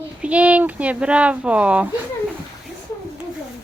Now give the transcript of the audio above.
Pięknie, brawo. Gdzie są zwierzątka?